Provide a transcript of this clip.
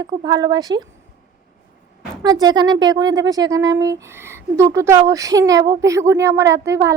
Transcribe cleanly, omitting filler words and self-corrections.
খুব ভালোবাসি। আর যেখানে বেগুনি দেবে সেখানে আমি দুটো তো অবশ্যই নেব, বেগুনি আমার এতই ভালো।